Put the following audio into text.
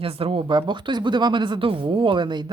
Зробить, або хтось буде вами незадоволений.